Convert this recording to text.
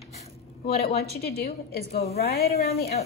What it wants you to do is go right around the